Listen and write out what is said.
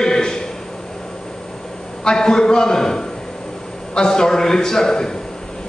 I quit running. I started accepting.